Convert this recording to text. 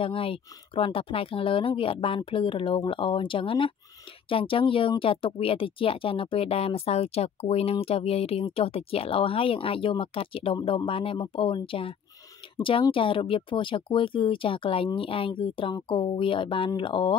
ចឹងហើយ គ្រាន់តែផ្នែកខាងលើហ្នឹងវាអត់បានភ្លឺរលោងល្អអញ្ចឹងណា។ ចាអញ្ចឹងយើងចាទុកវាឲ្យត្រជាក់ចានៅពេលដែលម្សៅចាគួយនឹងចាវារាងចុះត្រជាក់ល្អហើយ យើងអាចយកមកកាត់ជាដុំដុំបានដែរបងប្អូនចា។ អញ្ចឹងចារបៀបធ្វើឆាគួយគឺចាកន្លែងនេះឯង គឺត្រង់កូរវាឲ្យបានល្អ។